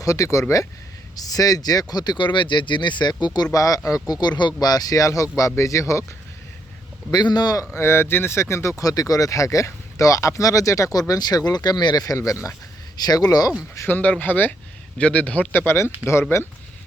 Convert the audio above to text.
ক্ষতি করবে, সেই যে ক্ষতি করবে যে জিনিসে, কুকুর হোক বা শিয়াল হোক বা বেজি হোক, বিভিন্ন জিনিসে কিন্তু ক্ষতি করে থাকে। তো আপনারা যেটা করবেন, সেগুলোকে মেরে ফেলবেন না, সেগুলো সুন্দরভাবে যদি ধরতে পারেন ধরবেন।